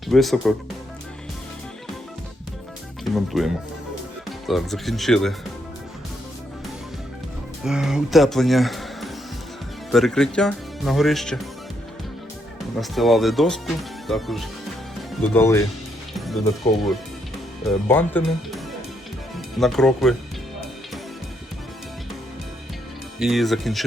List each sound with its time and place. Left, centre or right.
0.1 s speech: centre
3.0 s speech: centre
7.6 s speech: centre
12.8 s speech: centre
16.1 s music: centre
17.7 s speech: centre
23.2 s speech: centre